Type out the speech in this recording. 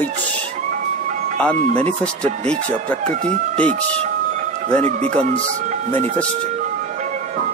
Which unmanifested nature, Prakriti, takes when it becomes manifested.